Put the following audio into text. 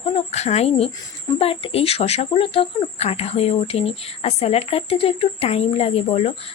খাইনি, বাট এই শশাগুলো তখন কাটা হয়ে ওঠেনি। আর স্যালাড কাটতে তো একটু টাইম লাগে বলো।